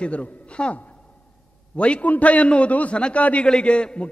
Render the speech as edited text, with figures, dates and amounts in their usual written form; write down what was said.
ವೈಕುಂಠ ಎನ್ನುವುದು ಸನಕಾದಿಗಳಿಗೆ.